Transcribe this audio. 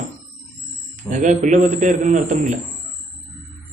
அதுக்காக பிள்ளை பார்த்துட்டே இருக்கணும்னு அர்த்தம் இல்லை.